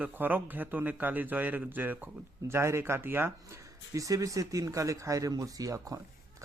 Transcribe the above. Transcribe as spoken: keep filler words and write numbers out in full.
খড়গ হেতনে কালি জয়ের যায়রে কাটিয়া, পিছে পিছে তিন কালি খায়রে মুছিয়া।